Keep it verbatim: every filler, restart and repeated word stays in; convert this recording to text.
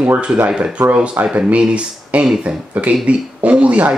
Works with iPad Pros, iPad Minis, anything, okay? The only